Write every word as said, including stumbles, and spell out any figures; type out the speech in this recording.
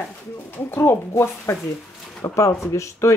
Ну, укроп, господи. Попал тебе, что?